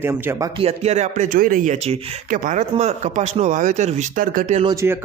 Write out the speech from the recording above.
તેમ છે. બાકી અત્યારે આપણે જોઈ રહ્યા છીએ કે ભારતમાં કપાસનો વાવેતર વિસ્તાર ઘટેલો છે.